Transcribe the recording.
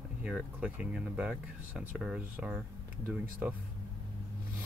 I hear it clicking in the back. Sensors are doing stuff.